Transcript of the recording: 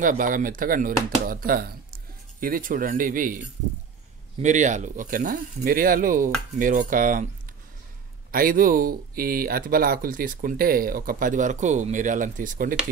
బాగా మెత్తగా నూరిన తర్వాత ఇది చూడండి, ఇవి మిరియాలు. ఓకేనా? మిరియాలు మీరు ఒక 5 ఈ అతిబల ఆకులు తీసుకుంటే ఒక 10 వరకు మిరియాలను తీసుకోండి.